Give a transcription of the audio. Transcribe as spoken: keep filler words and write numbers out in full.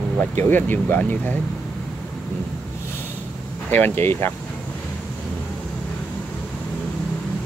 Và chửi anh giường bệnh như thế. Ừ. Theo anh chị thì sao?